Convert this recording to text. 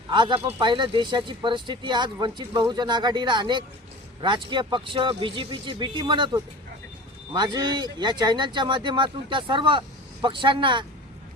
आज आपण पाहिलं देशाची परिस्थिती. आज वंचित बहुजन आघाडीला अनेक राजकीय पक्ष बीजेपीची बीटी म्हणत होते. माझी या चॅनलच्या माध्यमातून त्या सर्व पक्षांना